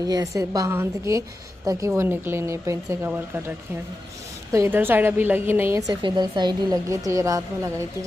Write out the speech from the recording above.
ये ऐसे बांध के, ताकि वो निकले नहीं, पेन से कवर कर रखे हैं। तो इधर साइड अभी लगी नहीं है, सिर्फ इधर साइड ही लगी है। तो ये रात में लगाई थी।